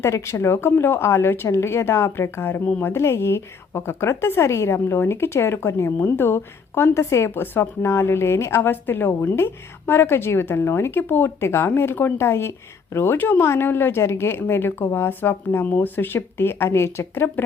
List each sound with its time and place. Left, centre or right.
0.0 s a woman's voice: left